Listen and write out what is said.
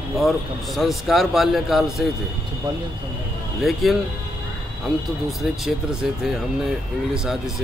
और संस्कार बाल्यकाल से ही थे, लेकिन हम तो दूसरे क्षेत्र से थे, हमने इंग्लिश आदि से।